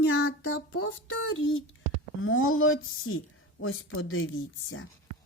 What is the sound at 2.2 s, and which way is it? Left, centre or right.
Speech, left.